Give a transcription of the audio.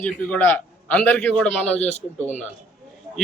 చెప్పి కూడా అందరికీ కూడా మనవి చేసుకుంటూ ఉన్నాను.